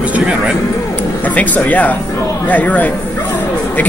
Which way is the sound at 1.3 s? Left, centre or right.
Centre.